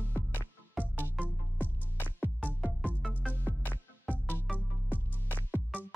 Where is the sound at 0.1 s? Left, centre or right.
Left.